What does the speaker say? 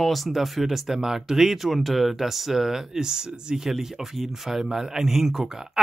Chancen dafür, dass der Markt dreht und das ist sicherlich auf jeden Fall mal ein Hingucker.